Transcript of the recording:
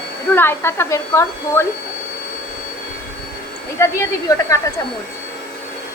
একটু রায়তাটা বের কর, খোল। এইটা দিয়ে দিবি, ওটা কাঁটা চামচ।